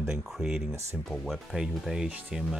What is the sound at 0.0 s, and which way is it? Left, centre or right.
Speech, centre.